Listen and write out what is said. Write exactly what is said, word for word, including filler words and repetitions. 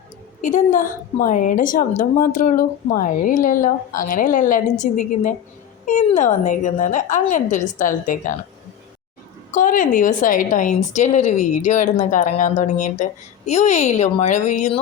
ഇതെന്താ മഴയുടെ ശബ്ദം മാത്രമേ ഉള്ളൂ, മഴയില്ലല്ലോ, അങ്ങനെയല്ലേ എല്ലാവരും ചിന്തിക്കുന്നത്. ഇന്ന് വന്നേക്കുന്നത് അങ്ങനത്തെ ഒരു സ്ഥലത്തേക്കാണ്. കുറേ ദിവസമായിട്ടോ ഇൻസ്റ്റയിലൊരു വീഡിയോ ഇടുന്ന കറങ്ങാൻ തുടങ്ങിയിട്ട്. യു എയിലും മഴ പെയ്യുന്നു.